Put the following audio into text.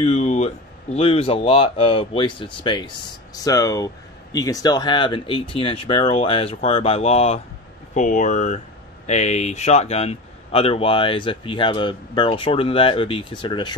You lose a lot of wasted space. So you can still have an 18-inch barrel as required by law for a shotgun. Otherwise, if you have a barrel shorter than that, it would be considered a